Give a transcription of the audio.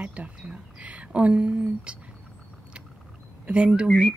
Dafür. Und wenn du mit